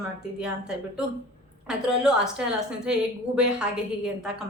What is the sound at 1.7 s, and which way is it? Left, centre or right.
A woman's voice, centre.